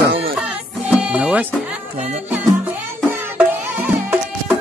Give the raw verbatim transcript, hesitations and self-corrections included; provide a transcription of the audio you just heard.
نواس. لا.